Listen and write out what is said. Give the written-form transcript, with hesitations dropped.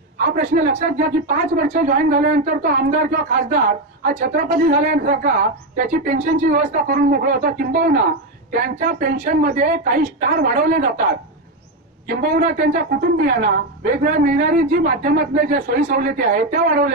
हा प्रश्न लक्षात घ्या की 5 वर्ष जॉईन झाल्यानंतर तो आमदार किंवा खासदार हा छत्रपती झाल्यासारखा त्याची पेन्शनची व्यवस्था करून मोकळा होता. किंबहुना त्यांच्या पेन्शनमध्ये काही स्टार वाढवले जातात, किंबहुना त्यांच्या कुटुंबियांना वेगवेगळ्या मिळणारी जी माध्यमातल्या ज्या सोयी सवलती आहेत त्या वाढवल्या.